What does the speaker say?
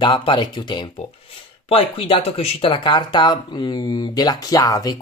Da parecchio tempo. Poi qui, dato che è uscita la carta della chiave,